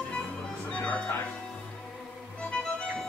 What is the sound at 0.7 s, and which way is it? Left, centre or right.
Music, centre.